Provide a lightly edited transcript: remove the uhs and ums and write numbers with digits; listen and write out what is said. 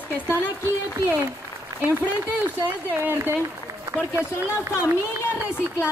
Que están aquí de pie, enfrente de ustedes de verde, porque son las familias recicladoras.